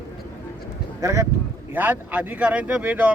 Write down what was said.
कारण का ह्या अधिकाऱ्यांच्या बेजबाब.